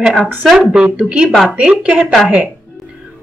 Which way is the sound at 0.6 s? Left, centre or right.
Centre.